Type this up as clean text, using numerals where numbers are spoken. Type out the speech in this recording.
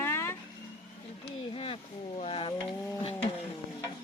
คุณพี่5 ขวบ โอ้